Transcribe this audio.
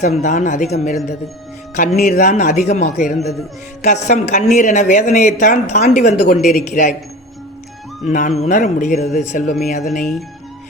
கஷ்டம்தான் அதிகம் இருந்தது, கண்ணீர் தான் அதிகமாக இருந்தது. கஷ்டம் கண்ணீர் என வேதனையைத்தான் தாண்டி வந்து கொண்டிருக்கிறாய். நான் உணர முடிகிறது செல்வமே அதனை.